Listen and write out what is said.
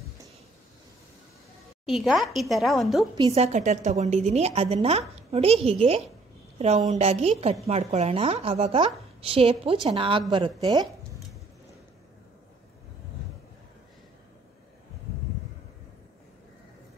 ಈಗ ಈ ಥರ ಒಂದು ಪಿಜ್ಜಾ ಕಟರ್ ತೊಗೊಂಡಿದ್ದೀನಿ. ಅದನ್ನು ನೋಡಿ ಹೀಗೆ ರೌಂಡಾಗಿ ಕಟ್ ಮಾಡ್ಕೊಳ್ಳೋಣ. ಆವಾಗ ಶೇಪು ಚೆನ್ನಾಗಿ ಬರುತ್ತೆ.